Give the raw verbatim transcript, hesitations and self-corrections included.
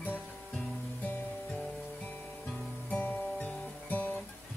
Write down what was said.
(no speech)